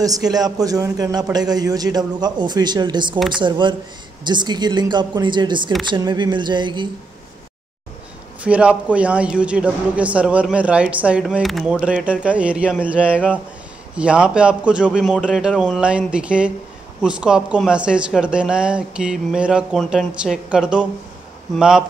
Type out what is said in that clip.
तो इसके लिए आपको ज्वाइन करना पड़ेगा UGW का official Discord server, जिसकी की लिंक आपको नीचे डिस्क्रिप्शन में भी मिल जाएगी। फिर आपको यहाँ UGW के सर्वर में राइट साइड में एक मॉडरेटर का एरिया मिल जाएगा। यहाँ पे आपको जो भी मॉडरेटर ऑनलाइन दिखे उसको आपको मैसेज कर देना है कि मेरा कंटेंट चेक कर दो, मैं।